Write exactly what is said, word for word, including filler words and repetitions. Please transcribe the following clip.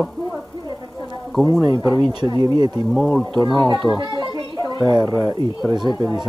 Comune in provincia di Rieti molto noto per il presepe di San